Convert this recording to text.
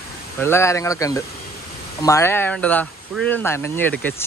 വെള്ള കാര്യങ്ങളൊക്കെ ഉണ്ട്. മഴ ആയതുകൊണ്ടതാ ഫുൾ നനഞ്ഞെടുക്ക.